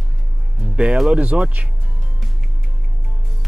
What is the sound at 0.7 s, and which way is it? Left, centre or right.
Speech, centre.